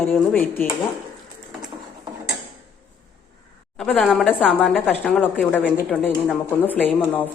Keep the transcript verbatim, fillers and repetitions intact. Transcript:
വരെ ഒന്ന് വെയിറ്റ് ചെയ്യുക. അപ്പോൾ ഇതാ നമ്മുടെ സാമ്പാറിന്റെ കഷ്ണങ്ങളൊക്കെ ഇവിടെ വെന്തിട്ടുണ്ട്. ഇനി നമുക്കൊന്ന് ഫ്ലെയിം ഒന്ന് ഓഫ്.